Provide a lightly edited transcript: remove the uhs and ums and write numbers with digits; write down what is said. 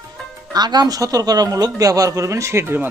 আগাম সতর্কতামূলক ব্যবহার করবেন শেডের মাধ্যমে।